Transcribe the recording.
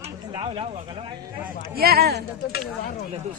Yeah.